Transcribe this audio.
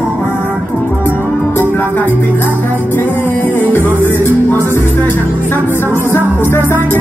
Con Black Eyed Peas. No sé si ustedes saben quién.